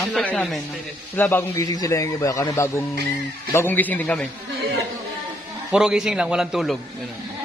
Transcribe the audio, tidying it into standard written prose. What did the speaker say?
Ang first namin. Sila bagong gising sila yung iba. Kami bagong gising din kami. Puro gising lang, walang tulog. Ganun.